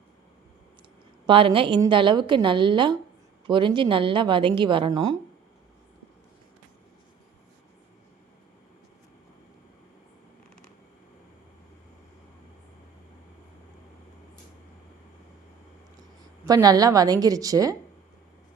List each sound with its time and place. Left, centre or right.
1.3 s a woman's voice: right
16.5 s a woman's voice: centre